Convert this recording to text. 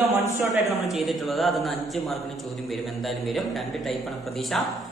One shot ആയിട്ട് നമ്മൾ ചെയ്തിട്ടുള്ളത്. അതൊന്ന് 5 മാർക്കിന് ചോദ്യം വരും, എന്തായാലും വരും. രണ്ട് ടൈപ്പാണ് പ്രതീക്ഷ.